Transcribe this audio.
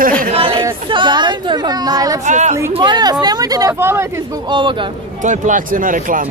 Garantujem vam najlepše slike. Molim vas, nemojte da je followujete zbog ovoga. To je plaćena reklama.